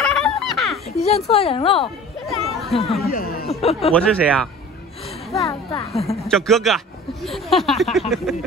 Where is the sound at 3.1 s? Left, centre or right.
Left.